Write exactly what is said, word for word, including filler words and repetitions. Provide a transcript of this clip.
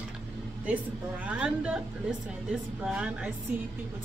This brand, listen, this brand, I see people